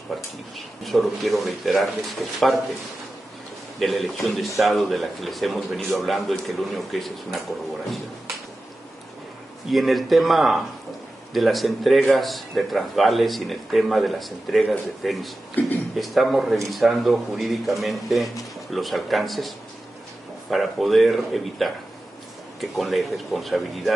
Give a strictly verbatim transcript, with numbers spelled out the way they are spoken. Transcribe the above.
Partidos. Solo quiero reiterarles que es parte de la elección de Estado de la que les hemos venido hablando y que lo único que es es una corroboración. Y en el tema de las entregas de transvales y en el tema de las entregas de tenis, estamos revisando jurídicamente los alcances para poder evitar que con la irresponsabilidad